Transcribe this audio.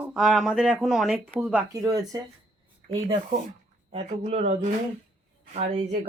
আর আমাদের এখনো অনেক ফুল বাকি রয়েছে। এই দেখো এতগুলো রজনী, আর এই যে।